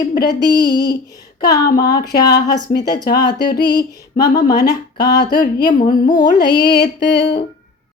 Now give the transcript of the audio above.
బిభ్రతి కామాక్షాః స్మితచాతురీ మమ మనః కాతుర్యమున్మూలయేత్.